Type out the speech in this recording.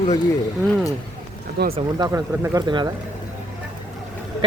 तुम्हाला समोर दाखवण्याचा प्रयत्न करतो मी आता.